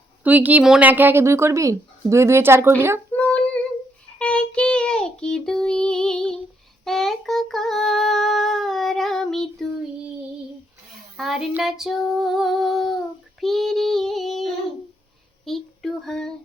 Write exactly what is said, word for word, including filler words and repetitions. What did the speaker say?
তুই কি মন একে একে দুই করবি? দুয়ে দুয়ে চার করবি না? মন একে একে দুই, একাকার আমি তুই, আর না চোখ ফিরিয়ে একটু হাস।